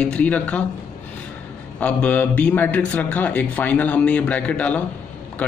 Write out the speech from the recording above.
3 रखा, अब B matrix रखा, एक फाइनल हमने ये ब्रैकेट डाला।